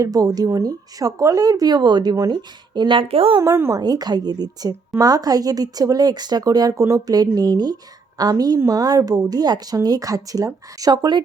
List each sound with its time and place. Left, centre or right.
0.0 s speech: right
2.1 s speech: right
3.7 s speech: right